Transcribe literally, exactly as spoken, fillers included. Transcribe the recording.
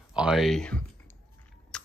I